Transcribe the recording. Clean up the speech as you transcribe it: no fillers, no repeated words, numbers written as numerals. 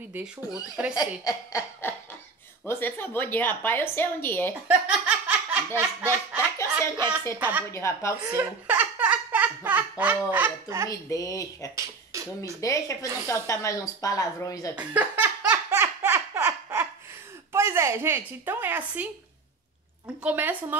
E deixa o outro crescer. Você tá boa de rapar, eu sei onde é. Tá que eu sei onde é que você tá boa de rapar o seu. Olha, tu me deixa. Tu me deixa pra não soltar mais uns palavrões aqui. Pois é, gente, então é assim. Começa o nosso.